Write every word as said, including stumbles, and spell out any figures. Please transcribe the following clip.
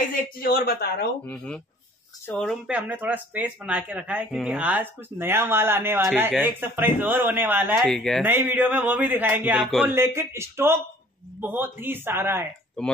एक चीज और बता रहा हूँ, हम्म शोरूम पे हमने थोड़ा स्पेस बना के रखा है क्योंकि हम्म आज कुछ नया माल आने वाला है, ठीक है एक सरप्राइज और होने वाला है ठीक है, नई वीडियो में, वो भी दिखाएंगे आपको। बिल्कुल। लेकिन स्टॉक बहुत ही सारा है। तो।